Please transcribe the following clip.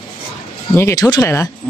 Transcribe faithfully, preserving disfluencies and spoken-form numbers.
你给抽出来了。